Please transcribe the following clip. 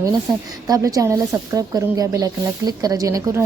नवीन असाल तर आपल्या चॅनलला सबस्क्राईब करून घ्या, बेल आयकॉनला क्लिक करा, जेणेकरून.